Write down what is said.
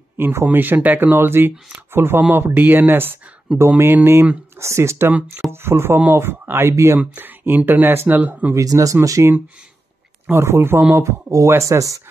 information technology. Full form of DNS, domain name system. Full form of IBM, international business machine. और full form of OSS,